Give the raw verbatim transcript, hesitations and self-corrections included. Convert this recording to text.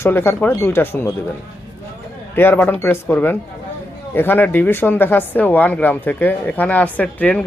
লেখার পরে দুইটা শূন্য দিবেন। টেয়ার বাটন প্রেস করবেন। এখানে ডিভিশন দেখাচ্ছে ওয়ান গ্রাম থেকে, এখানে আসছে টেন।